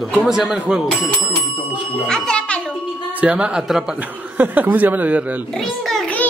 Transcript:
¿Cómo se llama el juego? Es el juego que todos jugamos. Atrápalo. Se llama Atrápalo. ¿Cómo se llama en la vida real? Ringo.